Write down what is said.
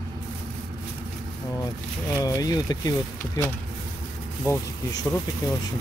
Вот. И вот такие вот купил болтики и шурупики, в общем.